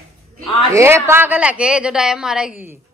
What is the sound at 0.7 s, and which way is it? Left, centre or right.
A woman's voice, centre.